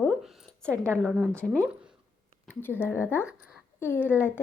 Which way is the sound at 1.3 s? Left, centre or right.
Centre.